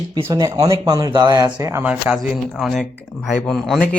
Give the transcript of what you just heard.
পিছনে অনেক মানুষ দাঁড়ায় আছে, আমার কাজিন, অনেক ভাই বোন অনেকে।